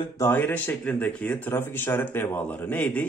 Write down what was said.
Daire şeklindeki trafik işaret levhaları neydi?